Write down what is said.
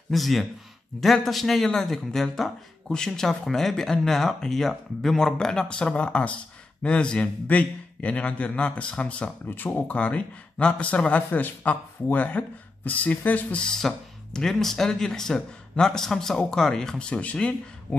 مزيان. دلتا شنو هي؟ الله يهديكم، دلتا كلشي متفق معايا بأنها هي b مربع ناقص 4 ac. مزيان. b يعني غندير ناقص 5 le tout au carré ناقص 4 فاش في a في 1 في c فاش في 6، غير مسألة ديال الحساب. ناقص 5 au carré هي 25.